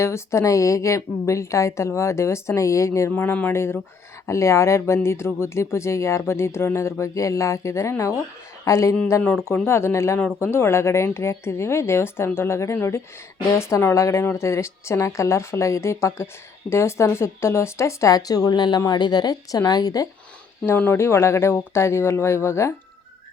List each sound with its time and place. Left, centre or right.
0.0 s a woman's voice: left
3.1 s speech: left
3.5 s a woman's voice: left
7.0 s a woman's voice: left
9.6 s a woman's voice: left
18.1 s speech: left
20.7 s a woman's voice: left